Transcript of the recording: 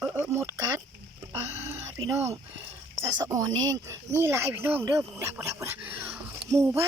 มดกัด ป้าดพี่น้อง สะสะอ่อนแฮง มีหลายพี่น้องเด้อ พุ้นน่ะ พุ้นน่ะ พุ้นน่ะ หมู่บ้